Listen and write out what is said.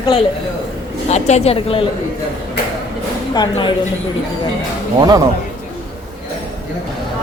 അടുക്കളയില് അച്ചാച്ചി അടുക്കളയില് കണ്ണായിരൊന്ന് പിടിക്കുക. ഓണാണോ?